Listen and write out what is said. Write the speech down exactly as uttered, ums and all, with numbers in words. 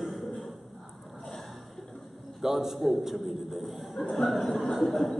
God spoke to me today.